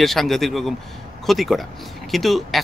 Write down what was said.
সাংঘাতিক রকম ক্ষতি করা। কিন্তু।